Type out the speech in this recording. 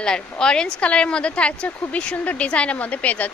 Orange কালারের মধ্যে থাকছে, খুবই সুন্দর ডিজাইনের মধ্যে পেয়ে যাচ্ছে।